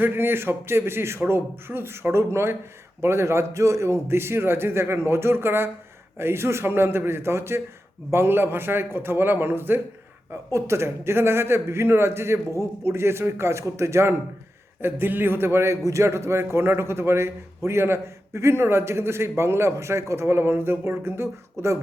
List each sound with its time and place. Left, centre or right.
0.0 s a man's voice: right
14.8 s a man's voice: right